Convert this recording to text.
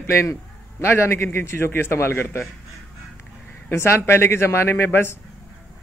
Plane, ना जाने किन किन चीज़ों की इस्तेमाल करता है। इंसान पहले के ज़माने में बस।